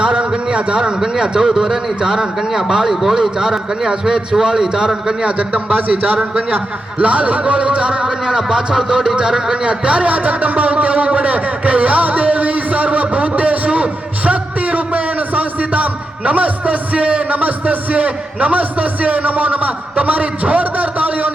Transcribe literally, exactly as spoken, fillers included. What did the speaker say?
ચારણ કન્યા, ચારણ કન્યા ચૌદ વર્ષની ચારણ કન્યા, બાળી ગોળી ચારણ કન્યા, શ્વેત સુવાળી ચારણ કન્યા, જગદંબાસી ચારણ કન્યા, લાલ હિંગોળી ચારણ કન્યાના પાછળ દોડી ચારણ કન્યા. ત્યારે આ જગદંબાઓ કહેવું પડે કે યા દેવી સર્વભૂતેષુ શક્તિ રૂપેણ સંસ્થિતામ નમસ્તસ્યે નમસ્તસ્યે નમસ્તસ્યે નમો નમઃ. તમારી જોરદાર તાળીઓ.